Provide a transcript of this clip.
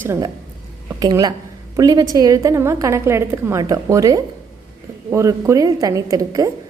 வச்சுருங்க. ஓகேங்களா? புள்ளி வச்ச எழுத்தை நம்ம கணக்கில் எடுத்துக்க மாட்டோம். ஒரு குறில் தனித்திருக்கு.